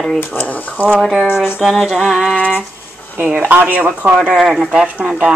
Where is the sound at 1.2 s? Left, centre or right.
Left.